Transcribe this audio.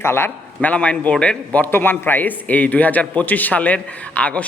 Colour melamine বোর্ডের বর্তমান price এই 2025 সালের আগস্ট।